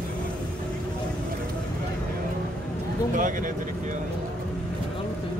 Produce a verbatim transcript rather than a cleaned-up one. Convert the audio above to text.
확인해 드릴게요.